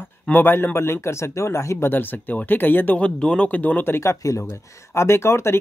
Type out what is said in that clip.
Mobile number link कर सकते हो, ना ही बदल सकते हो, ठीक है। ये देखो दोनों के दोनों तरीका फेल हो गए। अब एक और तरीका।